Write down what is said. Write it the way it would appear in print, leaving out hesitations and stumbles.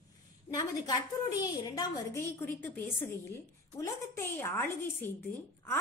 நமது கர்த்தருடைய இரண்டாம் வருகையை குறித்து பேசுகையில் உலகத்தை ஆளுகை செய்து